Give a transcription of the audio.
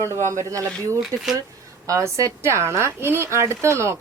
പോകാൻ പറ്റും. നല്ല ബ്യൂട്ടിഫുൾ സെറ്റാണ്. ഇനി അടുത്ത നോക്കാം.